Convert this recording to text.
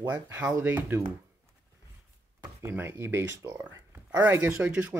how they do in my eBay store. All right, guys, so I just want